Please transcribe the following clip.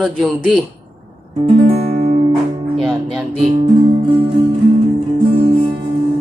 Yung D. Yan, D.